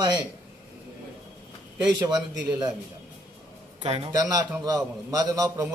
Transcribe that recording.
आहे त्या हिशोबाने दिलेलं आहे आम्ही त्यांना. काय नाव? त्यांना आठवण राहावं म्हणून. माझं नाव प्रमोद.